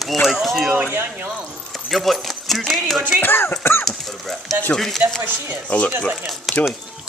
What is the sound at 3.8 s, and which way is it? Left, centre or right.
Speech, centre.